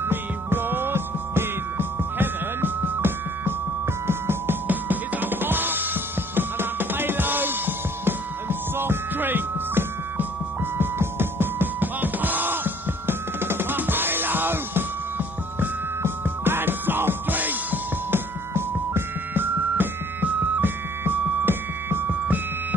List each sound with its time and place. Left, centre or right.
0.0 s music: right
4.6 s music: right
18.5 s music: right